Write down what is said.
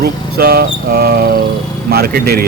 रुखचा market area.